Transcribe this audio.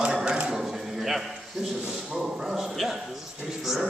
Lot of granules in here. Yeah. This is a slow process. Yeah, this is Takes forever.